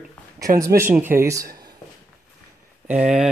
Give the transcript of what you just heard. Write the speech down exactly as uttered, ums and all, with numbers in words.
Transmission case, and